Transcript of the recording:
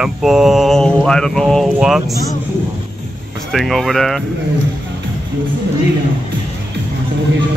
Temple, I don't know what. This thing over there.